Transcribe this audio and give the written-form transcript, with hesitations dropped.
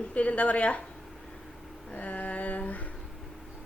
പിന്നെന്താ പറയുക?